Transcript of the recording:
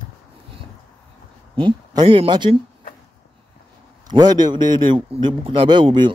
Can you imagine? Where the Burkinabe will be